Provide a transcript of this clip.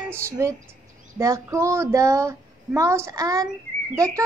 With the crow, the mouse and the